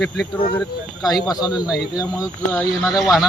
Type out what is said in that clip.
Reflector वगैरे काही बसवलेलं नाही, त्यामुळं येणाऱ्या वाहनांना.